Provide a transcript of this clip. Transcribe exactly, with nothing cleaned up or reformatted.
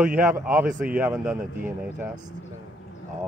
You have obviously you haven't done the D N A test. No.